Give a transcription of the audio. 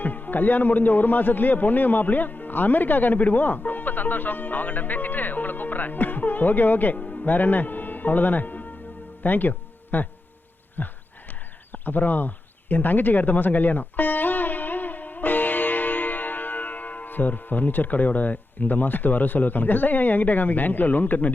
கல்யாணம் முடிஞ்ச ஒரு மாசத்துலயே பொண்ணையும் மாப்பிளையும் அமெரிக்காவுக்கு அனுப்பிடுவோம். ரொம்ப சந்தோஷம். அவங்ககிட்ட பேசிட்டு உங்களை கூப்பிடுறேன். ஓகே ஓகே, வேற என்ன? அவ்வளோதானே? Thank you. ஆ, அப்புறம் என் தங்கச்சிக்கு அடுத்த மாதம் கல்யாணம். சார், ஃபர்னிச்சர் கடையோட இந்த மாசத்து வர செலவு கணக்கு. இதெல்லாம் ஏன் என்கிட்ட காமிக்கிறீங்க? பேங்க்ல லோன் கட்டின.